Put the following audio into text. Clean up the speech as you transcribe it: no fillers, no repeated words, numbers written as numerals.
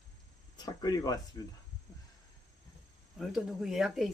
차 끓이고 왔습니다. 오늘도 누구 예약돼.